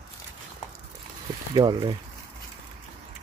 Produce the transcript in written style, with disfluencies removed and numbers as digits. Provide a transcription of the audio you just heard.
สุดยอดเลย